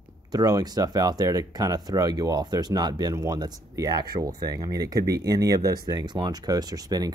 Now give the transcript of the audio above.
throwing stuff out there to kind of throw you off. There's not been one that's the actual thing. I mean, it could be any of those things: launch coaster, spinning